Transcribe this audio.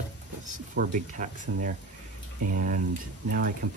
There's four big tacks in there. And now I can